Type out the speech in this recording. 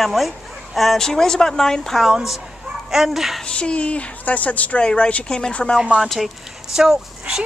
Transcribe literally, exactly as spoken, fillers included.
Family, and she weighs about nine pounds. And she, I said stray, right? She came in from El Monte. So she